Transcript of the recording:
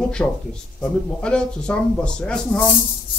Wirtschaft ist, damit wir alle zusammen was zu essen haben.